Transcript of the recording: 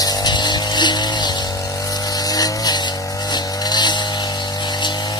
(no speech)